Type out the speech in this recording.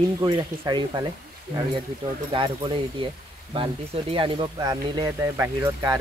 Clean কৰি ৰাখি চাৰিওফালে, আৰু ইয়াত ভিতৰতো গা ধুবলৈ নিদিয়ে। বাল্টি যদি আনিলে বাহিৰত গা।